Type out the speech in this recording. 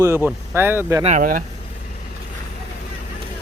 วอร์พุ่นไปเดือนหน้าไปกันนะ